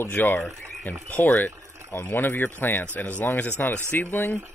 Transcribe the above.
Jar and pour it on one of your plants, and as long as it's not a seedling,